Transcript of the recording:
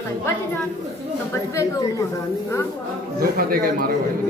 बच जान तो बचबे तो। धोखा दे के मारे हुए।